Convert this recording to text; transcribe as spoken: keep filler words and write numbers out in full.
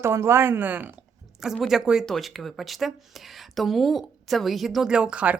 Онлайн е, з будь-якої точки, вибачте. Тому це вигідно для Харкова.